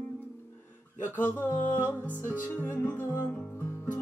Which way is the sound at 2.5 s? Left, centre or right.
Left.